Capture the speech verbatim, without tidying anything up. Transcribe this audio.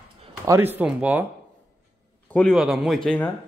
Ariston bor. Qo'l yuvadigan mo'yka yana.